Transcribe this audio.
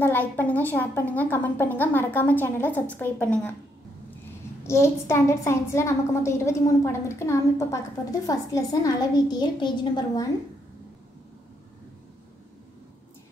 Like பண்ணுங்கள், share பண்ணுங்கள், comment பண்ணுங்கள், மறக்காமல் சேனலை சப்ஸ்கிரைப் பண்ணுங்கள். 8th standard சயின்ஸில் நமக்கு மொத்தம் 23 பாடம் இருக்குது. நாம் இப்போ பார்க்க போகிறது ஃபஸ்ட் லெசன் அளவீட்டியல், பேஜ் நம்பர் 1.